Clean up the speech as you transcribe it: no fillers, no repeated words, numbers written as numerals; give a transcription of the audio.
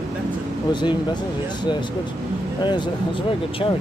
Was even better. It's good. It's a very good charity.